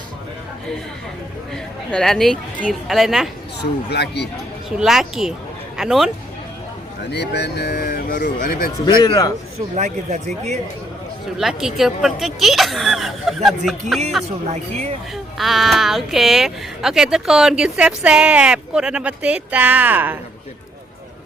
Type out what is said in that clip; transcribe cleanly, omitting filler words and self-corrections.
ส่วนอันนี้กินอะไรนะ Σουβλάκι. สุลากิอันนู้น อันนี้เป็นไม่รู้อันนี้เป็น Σουβλάκι. Σουβλάκι, τζατζίκι. สุลากิเกปกกิ Τζατζίκι, σουβλάκι. โอเค โอเค ทุกคนกินแซ่บๆ Good appetite จ้า.